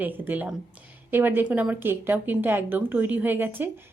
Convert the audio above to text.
রেখে দিলাম। এবার দেখুন আমার কেকটাও কিন্তু একদম তৈরি হয়ে গেছে।